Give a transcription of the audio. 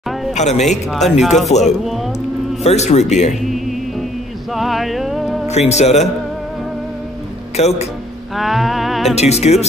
How to make a Nuka float. First, root beer, cream soda, Coke, and 2 scoops.